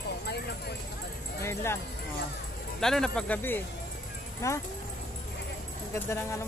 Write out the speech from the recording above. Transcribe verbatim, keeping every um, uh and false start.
Po, ngayon lang po nakabalik. Ngayon lang. Oh. Lalo na paggabi. No? Ang ganda ng ano.